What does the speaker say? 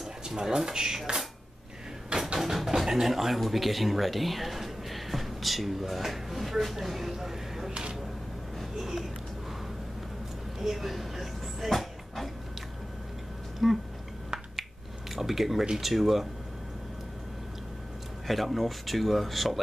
That's my lunch. And then I will be getting ready to I'll be getting ready to head up north to Salt Lake.